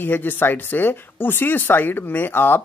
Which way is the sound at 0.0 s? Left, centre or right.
Left.